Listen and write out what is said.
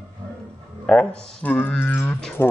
I say you turn.